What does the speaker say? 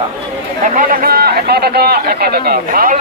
100 টকা, 100 টকা, 100 টকা। ভাল।